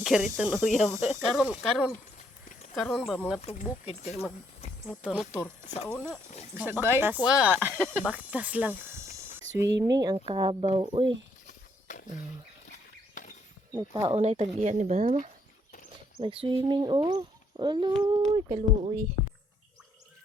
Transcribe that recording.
Kariton uyab. Karon ba mga tugbukid kay mag Motor. Motor sa una bisag bike Baktas. wa. Baktas lang. Swimming ang kabaw, uy. Oh. May tao na itag-iya ni ba na? Nag-swimming, oh. Aloy, kaluoy.